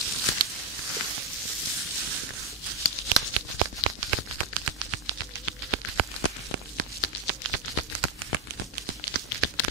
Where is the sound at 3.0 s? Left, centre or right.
Right.